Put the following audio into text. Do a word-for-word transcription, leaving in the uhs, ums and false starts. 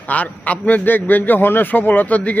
আর আপনি দেখবেন যে হনের সফলতার দিকে।